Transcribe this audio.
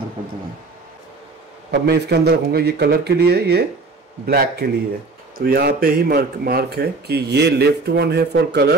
कर देना। अब मैं इसके अंदर रखूंगा, ये कलर के लिए, ये ब्लैक के लिए। तो यहाँ पे ही मार्क है कि ये लेफ्ट वन है फॉर कलर।